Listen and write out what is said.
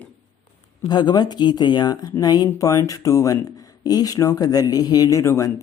ಭಗವದ್ಗೀತೆಯ 9.21 ಈ ಶ್ಲೋಕದಲ್ಲಿ ಹೇಳಿರುವಂತೆ.